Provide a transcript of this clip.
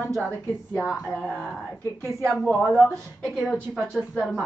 Mangiare che sia buono e che non ci faccia star male.